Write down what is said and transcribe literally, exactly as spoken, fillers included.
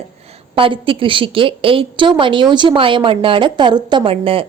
പരുത്തി കൃഷിക്ക് ഏറ്റവും അനുയോജ്യമായ മണ്ണാണ് കറുത്ത മണ്ണ്.